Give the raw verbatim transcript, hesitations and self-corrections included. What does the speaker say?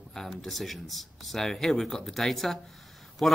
um, decisions. So here we've got the data. What